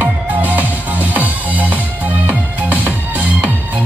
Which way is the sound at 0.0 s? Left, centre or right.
Right.